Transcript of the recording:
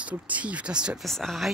Konstruktiv, dass du etwas erreichst.